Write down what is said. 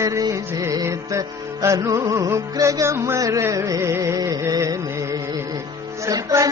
சேர்த்த அனுகிரகம் மறவேனே.